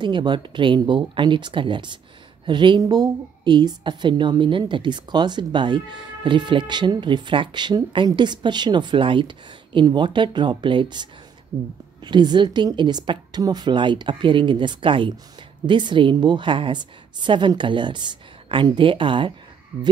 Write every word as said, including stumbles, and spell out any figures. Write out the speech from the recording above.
About rainbow and its colors. Rainbow is a phenomenon that is caused by reflection, refraction and dispersion of light in water droplets, resulting in a spectrum of light appearing in the sky. This rainbow has seven colors and they are.